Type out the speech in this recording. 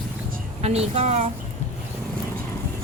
อันนี้ก็